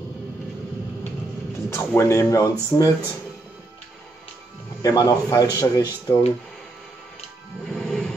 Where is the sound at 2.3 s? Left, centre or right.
Left.